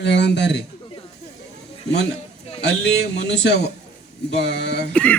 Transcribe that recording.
ಹೇಳಂತಾರ್ರಿ. ಅಲ್ಲಿ ಮನುಷ್ಯ.